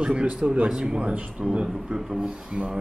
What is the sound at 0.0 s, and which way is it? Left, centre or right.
A man's voice, right.